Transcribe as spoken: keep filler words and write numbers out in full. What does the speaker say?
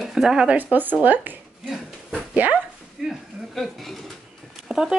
Is that how they're supposed to look? Yeah. Yeah? Yeah, they look good. I thought they